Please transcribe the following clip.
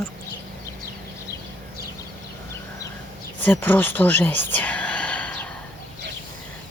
Це просто жесть.